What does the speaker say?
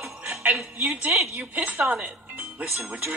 And you did. You pissed on it. Listen, we're doing.